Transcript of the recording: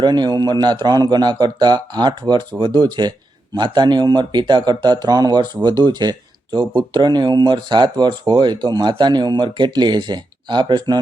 પુત્રની ઉંમરના 3 ગણા કરતાં 8 વર્ષ વધુ છે. માતાની ઉંમર પિતા કરતાં 3 વર્ષ વધુ છે. જો પુત્રની ઉંમર 7 વર્ષ હોય તો માતાની ઉંમર કેટલી હશે? આ પ્રશ્ન.